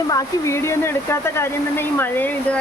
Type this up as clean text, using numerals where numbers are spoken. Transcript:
ബാക്കി വീഡിയോ ഒന്നും എടുക്കാത്ത കാര്യം തന്നെ ഈ മഴയും ഇത്.